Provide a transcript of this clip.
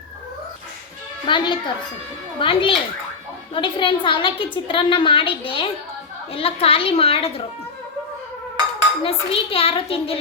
ಬಾಂಡ್ಲಿ ತೋರಿಸು, ಬಾಂಡ್ಲಿ. ನೋಡಿ ಫ್ರೆಂಡ್ಸ್, ಅವಲಕ್ಕಿ ಚಿತ್ರಾನ್ನ ಮಾಡಿದ್ದೆ, ಎಲ್ಲ ಖಾಲಿ ಮಾಡಿದ್ರು. ಇನ್ನು ಸ್ವೀಟ್ ಯಾರೂ ತಿಂದಿಲ್ಲ.